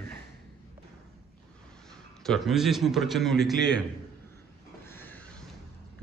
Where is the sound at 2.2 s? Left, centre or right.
Centre.